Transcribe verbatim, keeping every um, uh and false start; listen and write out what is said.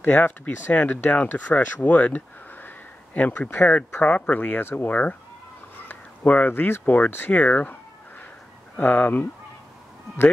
They have to be sanded down to fresh wood and prepared properly, as it were. Where these boards here, um, they